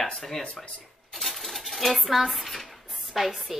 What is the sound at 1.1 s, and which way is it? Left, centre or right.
Dishes, centre.